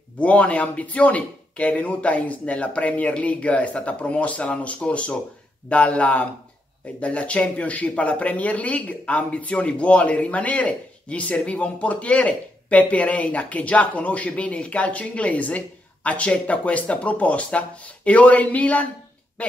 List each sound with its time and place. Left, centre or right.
0.2 s speech: left